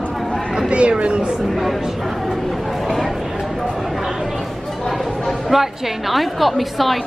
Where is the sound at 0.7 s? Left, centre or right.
Right.